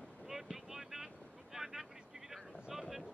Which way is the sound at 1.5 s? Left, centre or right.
Centre.